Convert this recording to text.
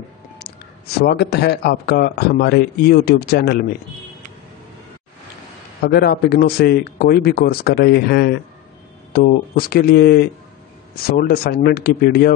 स्वागत है आपका हमारे YouTube channel में। अगर आप इग्नू से कोई भी कोर्स कर रहे हैं तो उसके लिए सोल्ड असाइनमेंट की PDF।